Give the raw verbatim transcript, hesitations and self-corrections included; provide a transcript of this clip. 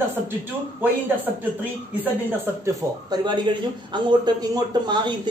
Intercept two, y intercept three, z intercept four. പരിപാടി കഴിഞ്ഞു. അങ്ങോട്ടും ഇങ്ങോട്ടും മാറി.